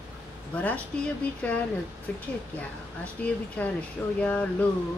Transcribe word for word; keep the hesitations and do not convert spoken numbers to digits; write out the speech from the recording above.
But I still be trying to protect y'all. I still be trying to show y'all love.